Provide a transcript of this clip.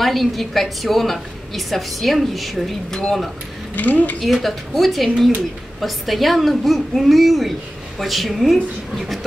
Маленький котенок и совсем еще ребенок. Ну и этот Котя милый постоянно был унылый. Почему? Никто.